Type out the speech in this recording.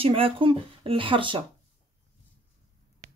معاكم الحرشه.